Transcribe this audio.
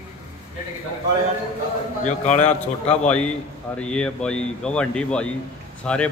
यो काला छोटा भाई और ये भाई गवंडी भाई सारे।